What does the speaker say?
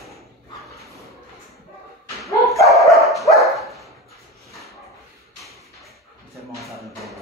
Share mo nga sa akin.